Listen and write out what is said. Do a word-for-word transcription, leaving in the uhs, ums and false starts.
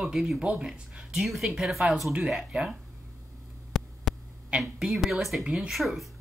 Give you boldness. Do you think pedophiles will do that? Yeah? And be realistic, be in truth.